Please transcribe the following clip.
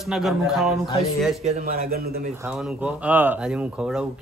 નગરનું ખાવાનું ખાઈશું. યશ કે મારા આગળનું તમે ખાવાનું કહો. હા. આજે હું ખવડાવું.